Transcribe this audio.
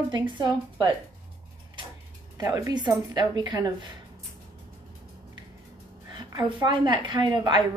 Think so, but that would be something that would be kind of, I would find that kind of